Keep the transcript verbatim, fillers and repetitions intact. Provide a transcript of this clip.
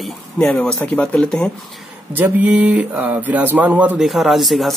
न्याय व्यवस्था की बात कर लेते हैं। जब ये विराजमान हुआ तो देखा राज सिंहासन।